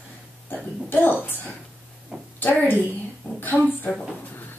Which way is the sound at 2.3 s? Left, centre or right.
Left.